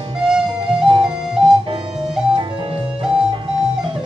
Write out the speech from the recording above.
(no speech)